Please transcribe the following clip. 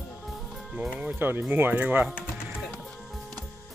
โอ้เจ้านี่มั่วยังวะ